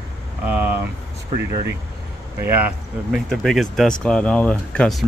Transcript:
It's pretty dirty. But yeah, it make the biggest dust cloud and all the customers.